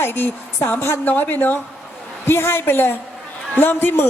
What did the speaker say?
ร่ดี3,000น้อยไปเนอะ พี่ให้ไปเลย เริ่มที่หมื่น